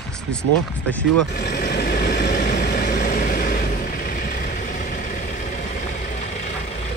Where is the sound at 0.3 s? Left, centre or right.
Centre.